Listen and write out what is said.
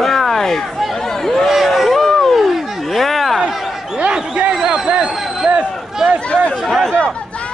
Right. Woo! Yeah! Yeah, together, please, please, please, please, together.